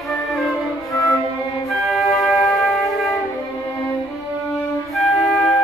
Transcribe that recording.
(no speech)